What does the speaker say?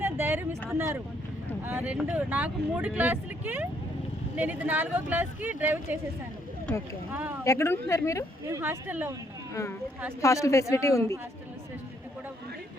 ధైర్యం ఇస్తున్నారు. నాకు 3 క్లాసులకి, నేను ఇది 4వ క్లాస్కి డ్రైవ్ చేసేసాను. ఓకే, ఎక్కడ ఉంటున్నారు మీరు? మేము హాస్టల్లో ఉన్నాం. హాస్టల్ ఫెసిలిటీ ఉంది. హాస్టల్ ఫెసిలిటీ కూడా ఉంది.